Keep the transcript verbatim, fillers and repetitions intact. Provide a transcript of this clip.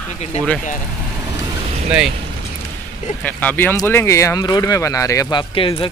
पूरे नहीं, अभी हम बोलेंगे ये हम रोड में बना रहे हैं, अब आपके इधर।